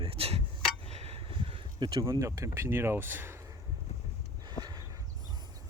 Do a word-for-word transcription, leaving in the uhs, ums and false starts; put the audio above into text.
이쪽은 옆에 비닐하우스.